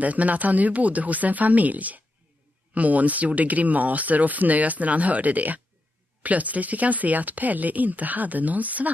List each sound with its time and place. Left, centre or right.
0.0 s speech: right